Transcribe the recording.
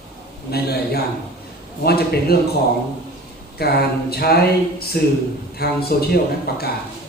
ในหลายอย่าง ว่าจะเป็นเรื่องของ การใช้สื่อทางโซเชียลนั้นประกาศ